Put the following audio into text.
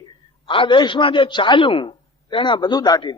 આ દેશમાં જે ચાલ્યું તેને બધું દાટી.